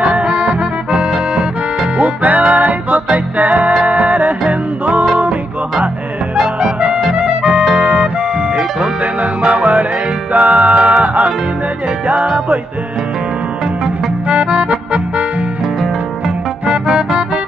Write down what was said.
Upévare aipotaite rehendumi ko ha'éva. Eikóntena ymaguaréicha ani ndejejapoite.